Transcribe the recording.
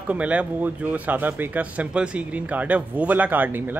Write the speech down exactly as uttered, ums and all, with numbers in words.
आपको मिला है वो जो सादा पे का सिंपल सी ग्रीन कार्ड है, वो वाला कार्ड नहीं मिला।